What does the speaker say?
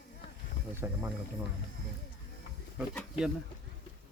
ใส่น้ำมันก่อนจักหน่อย เอาเจียนนะ